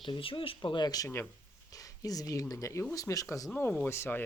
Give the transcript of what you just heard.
То відчуєш полегшення і звільнення, і усмішка знову осяє.